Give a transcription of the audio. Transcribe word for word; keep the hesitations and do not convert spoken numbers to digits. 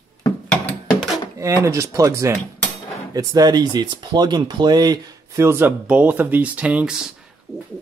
And it just plugs in. It's that easy. It's plug and play, fills up both of these tanks.